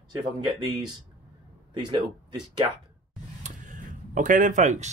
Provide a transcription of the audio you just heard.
See if I can get this gap. Okay then folks,